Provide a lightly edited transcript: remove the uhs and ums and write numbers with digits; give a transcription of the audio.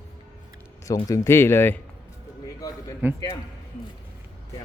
ส่งถึงที่เลย ตรงนี้ก็จะเป็นแก้ม